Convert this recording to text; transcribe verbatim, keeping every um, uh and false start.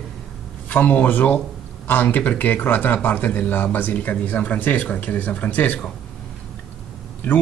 Famoso anche perché è crollata una parte della Basilica di San Francesco, la chiesa di San Francesco.